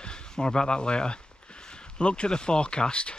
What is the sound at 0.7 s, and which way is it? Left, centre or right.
Speech, left.